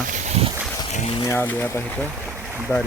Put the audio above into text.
आणि मी आलो आता इथं दारी.